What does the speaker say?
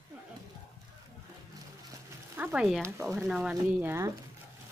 Apa ya? Kok warna-warni ya?